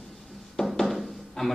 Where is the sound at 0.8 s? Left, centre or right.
Centre.